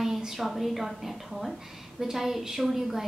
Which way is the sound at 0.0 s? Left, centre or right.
Centre.